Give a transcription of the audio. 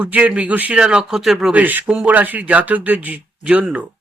সূর্যের মৃগশিরা নক্ষত্রের প্রবেশ কুম্ভ রাশির জাতকদের জন্য।